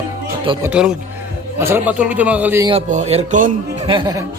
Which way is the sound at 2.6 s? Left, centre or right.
Right.